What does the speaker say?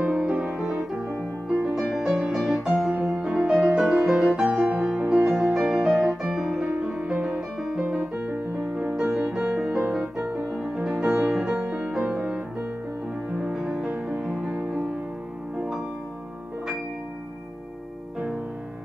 (no speech)